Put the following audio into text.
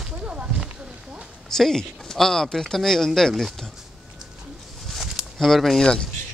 ¿Puedo bajar por acá? Sí. Ah, pero está medio endeble esto. A ver, vení, dale.